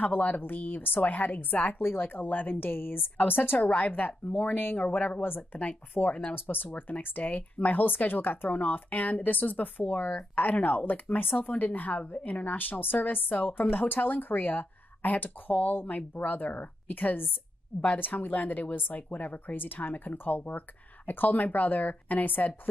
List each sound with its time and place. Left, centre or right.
0.0 s speech: left
1.8 s speech: left
3.5 s speech: left